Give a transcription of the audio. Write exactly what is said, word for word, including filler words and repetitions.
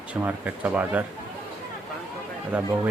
मच्छी मार्केटचा बाजार. आता बघूया.